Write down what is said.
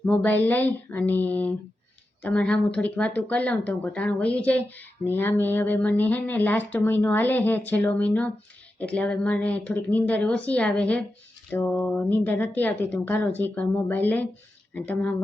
Mobile લઈ અને તમારે સામું થોડીક વાતો કરી લઉં તો હું ટાણું વયું જાય. ને આમે હવે મને હે ને લાસ્ટ મહિનો હાલે હે, છેલ્લો મહિનો, એટલે હવે મને થોડીક નીંદર ઓછી આવે છે, તો નીંદર નથી આવતી, તો હું કાલો જ એકવાર મોબાઈલ લઈ અને તમારે.